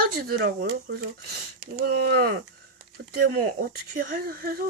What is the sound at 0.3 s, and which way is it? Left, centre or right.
Speech, right.